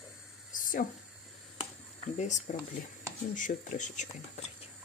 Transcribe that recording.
Все. Без проблем. Ну, еще крышечкой накрыть.